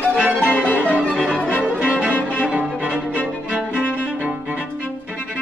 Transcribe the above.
(no speech)